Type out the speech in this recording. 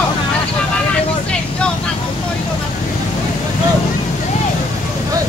Yo.